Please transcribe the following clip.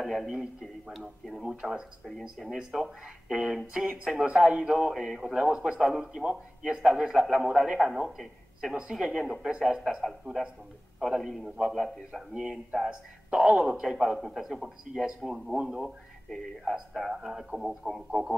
A Lili, que bueno, tiene mucha más experiencia en esto. Sí, se nos ha ido, os la hemos puesto al último, y es tal vez la moraleja, ¿no? Que se nos sigue yendo pese a estas alturas, donde ahora Lili nos va a hablar de herramientas, todo lo que hay para documentación, porque sí ya es un mundo, hasta como